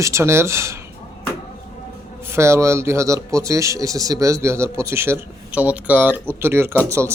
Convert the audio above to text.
প্রতিষ্ঠানের farewell 2025 SSC batch 2025-এর চমৎকার উত্তরীয় কাজ চলছে।